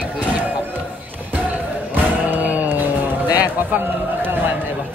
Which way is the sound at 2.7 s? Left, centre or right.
Right.